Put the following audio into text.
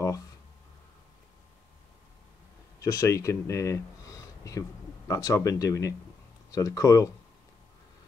Off, just so you can, that's how I've been doing it. So the coil.